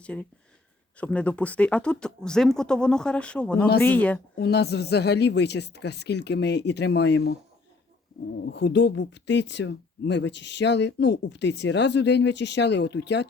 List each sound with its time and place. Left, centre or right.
0.0 s speech: centre
4.4 s speech: left
8.4 s speech: left